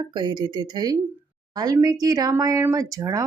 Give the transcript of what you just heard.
કઈ રીતે થઈ? વાલ્મીકી રામાયણમાં જણાવવામાં.